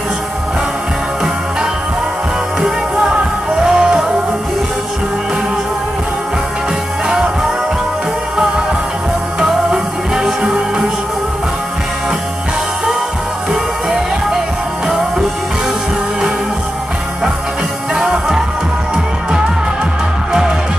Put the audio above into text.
Is oh, the future is. The future is. The future is.